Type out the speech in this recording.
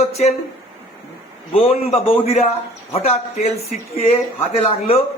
করছেন বোন বা বৌদিরা, হঠাৎ তেল ছিটিয়ে হাতে লাগলো।